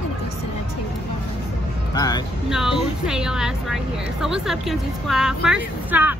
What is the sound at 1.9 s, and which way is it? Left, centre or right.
Speech, centre.